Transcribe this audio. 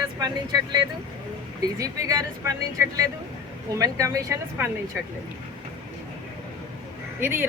స్పందించట్లేదు, DGP గారు స్పందించట్లేదు, women commission స్పందించట్లేదు. ఇది.